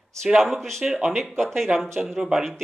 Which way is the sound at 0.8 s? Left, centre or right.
Centre.